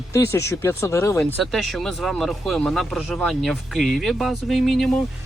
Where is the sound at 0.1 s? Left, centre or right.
Centre.